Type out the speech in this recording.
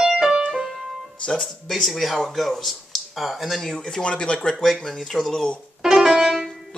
So that's basically how it goes. And then if you want to be like Rick Wakeman, you throw the little